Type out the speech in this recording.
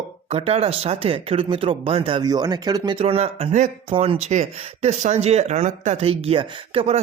ઘટાડા સાથે ખેડૂત મિત્રો બંધ આવ્યો અને ખેડૂત મિત્રોના અનેક ફોન છે તે સાંજે રણકતા થઈ ગયા કે.